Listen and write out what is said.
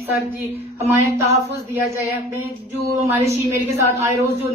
Sir जी, हमारे तहफ़्फ़ुज़ दिया जाए। अपने जो हमारे शीमेल के साथ आए रोज जो।